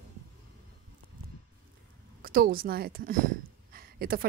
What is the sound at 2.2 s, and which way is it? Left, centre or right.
A woman's voice, right.